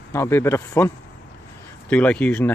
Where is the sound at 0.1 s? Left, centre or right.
Centre.